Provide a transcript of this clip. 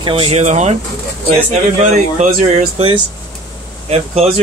Can we hear the horn? Wait, Yes, we can hear the horn. everybody, close your ears, please. Close your